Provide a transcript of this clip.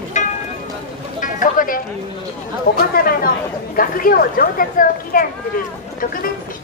ここでお子様の学業上達を祈願する特別。